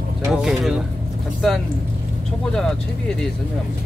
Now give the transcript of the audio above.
자, 오케이, 오늘은 간단 초보자 채비에 대해서 설명합니다.